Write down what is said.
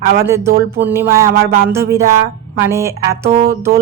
আমাদের দোল পূর্ণিমায় আমার বান্ধবীরা মানে এত দোল।